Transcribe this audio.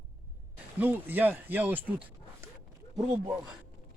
Ну, я ось тут пробував.